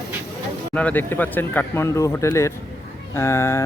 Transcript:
আপনারা দেখতে পাচ্ছেন কাঠমান্ডু হোটেলের।